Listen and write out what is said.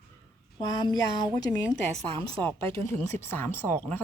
ความยาวก็จะมีตั้งแต่ 3 ศอกไปจนถึง 13 ศอกนะคะ